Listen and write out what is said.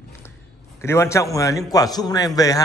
Cái điều quan trọng là những quả súp hôm nay em về.